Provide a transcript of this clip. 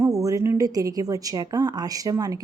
ఊరి నుండి తిరిగి వచ్చాక ఆశ్రమానికి.